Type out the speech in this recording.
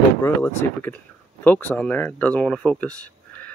Okra. Let's see if we could focus on there. It doesn't want to focus.